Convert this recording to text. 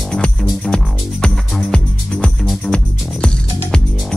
(no speech)